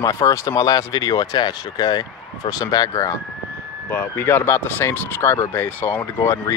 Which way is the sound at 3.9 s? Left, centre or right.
Left.